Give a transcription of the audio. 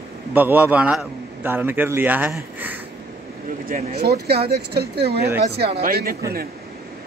भगवा बाणा धारण कर लिया है। रुक जाना। शॉट के आधे चलते हुए ऐसे आना। भाई देखो ना।